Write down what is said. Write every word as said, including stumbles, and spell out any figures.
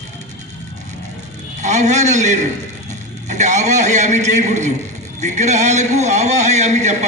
ఆహ్వానం లేదు అంటే ఆవాహయామి చేయకూడదు. విగ్రహాలకు ఆవాహయామి చెప్పాలి.